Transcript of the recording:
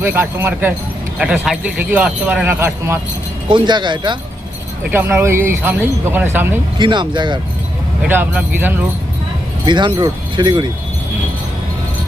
কাস্টমারকে একটা সাইকেল থেকেও আসতে পারে না কাস্টমার। কোন জায়গা এটা? এটা আপনার ওই এই সামনেই, দোকানের সামনেই। কি নাম জায়গার? এটা আপনার বিধান রোড। বিধান রোড, শিলিগুড়ি।